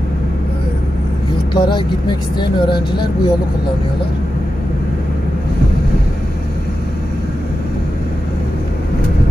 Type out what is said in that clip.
Yurtlara gitmek isteyen öğrenciler bu yolu kullanıyorlar.